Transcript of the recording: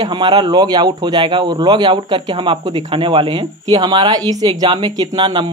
हमारा log out हो जाएगा और लॉग आउट करके हम आपको दिखाने वाले हैं कि हमारा इस एग्जाम में कितना